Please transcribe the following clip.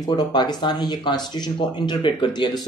Court of Pakistan है ये constitution को इंटरप्रेट करती है।